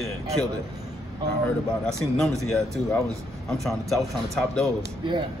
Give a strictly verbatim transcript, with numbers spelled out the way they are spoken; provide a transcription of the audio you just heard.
Yeah, killed it. Um, I heard about it. I seen the numbers he had too. I was, I'm trying to, I was trying to top those. Yeah.